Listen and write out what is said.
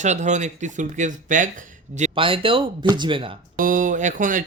অসাধারণ একটি suitcase bag, যে পানিতেও ভিজবে না। তো এখন।